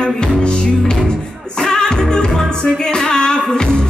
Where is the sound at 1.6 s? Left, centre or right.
Left.